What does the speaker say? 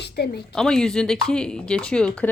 Demek. Ama yüzündeki geçiyor. Krem.